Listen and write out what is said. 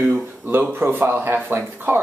Low-profile half-length cars.